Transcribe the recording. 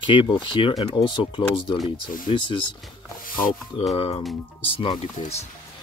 cable here and also close the lid. So this is how snug it is.